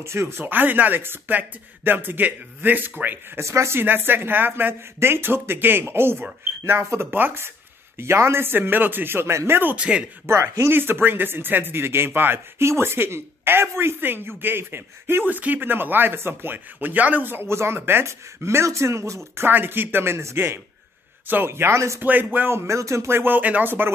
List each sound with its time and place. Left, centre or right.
0.0 s speech: right
3.3 s speech: right
3.8 s speech: right
9.8 s speech: centre
10.2 s speech: right
19.3 s speech: right
22.0 s speech: right